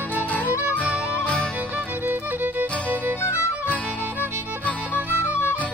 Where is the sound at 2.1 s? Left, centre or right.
Right.